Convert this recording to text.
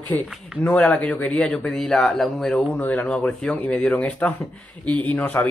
Que no era la que yo quería. Yo pedí la número 1 de la nueva colección y me dieron esta y no sabía.